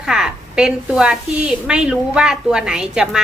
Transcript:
ค่ะ เป็นตัวที่ไม่รู้ว่าตัวไหนจะมา